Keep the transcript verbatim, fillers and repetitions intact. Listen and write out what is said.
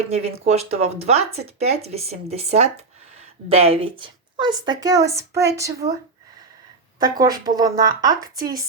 Він коштував двадцять п'ять вісімдесят дев'ять. Ось таке ось печиво. Також було на акції.